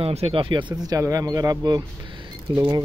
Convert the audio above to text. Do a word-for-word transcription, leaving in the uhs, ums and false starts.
नाम से काफ़ी अरसे से चल रहा है, मगर अब लोगों को।